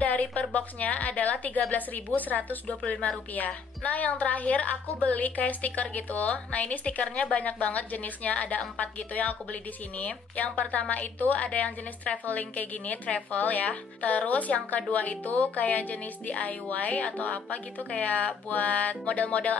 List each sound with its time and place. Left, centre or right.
0.0 s a woman's voice: left
2.8 s a woman's voice: left
7.3 s a woman's voice: left